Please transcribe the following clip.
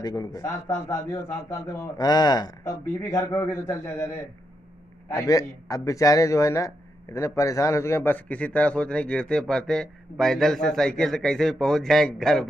को उनके। 7 साल शादी हो, 7 साल से वहाँ। हाँ। तब बीवी घर पे होगी तो चल जाए रे। अब बेचारे जो है ना इतने परेशान हो चुके हैं, बस किसी तरह सोच रहे हैं गिरते पड़ते पैदल से साइकिल से कैसे भी पहुंच जाएं घर।